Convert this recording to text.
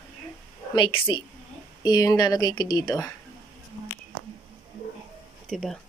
Maiksi. Yung lalagay ko dito. Diba?